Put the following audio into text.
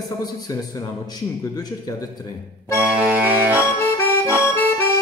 Questa posizione suoniamo 5, 2 cerchiato e 3.